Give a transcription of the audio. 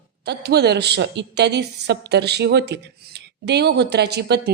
तत्वदर्श इत्यादी सप्तर्षी होतील. देवहोत्राची पत्नी.